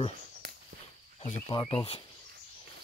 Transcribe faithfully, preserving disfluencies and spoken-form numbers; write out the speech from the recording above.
As a part of.